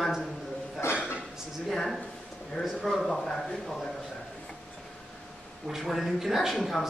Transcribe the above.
In the factory. This is, again, there is a protocol factory called Echo Factory, which when a new connection comes